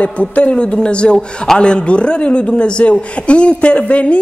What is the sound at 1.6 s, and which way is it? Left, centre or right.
A woman's voice, left.